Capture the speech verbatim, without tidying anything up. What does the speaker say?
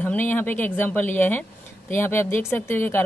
हमने यहाँ पे एक एग्जांपल लिया है, तो यहाँ पे आप देख सकते हो कि।